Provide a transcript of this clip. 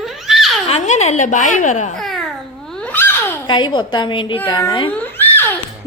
അങ്ങനല്ല, ബായ് പറ. കൈ പൊത്താൻ വേണ്ടിയിട്ടാണ്.